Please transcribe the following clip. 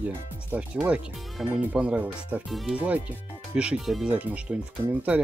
Ставьте лайки. Кому не понравилось, ставьте дизлайки. Пишите обязательно что-нибудь в комментариях.